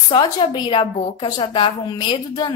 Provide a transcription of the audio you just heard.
Só de abrir a boca já dava um medo danado.